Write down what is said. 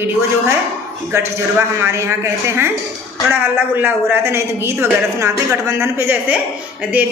Video जो है गठजोड़वा हमारे यहाँ कहते हैं। थोड़ा हल्ला गुल्ला हो रहा था, नहीं तो गीत वगैरह सुनाते गठबंधन पे, जैसे देवी।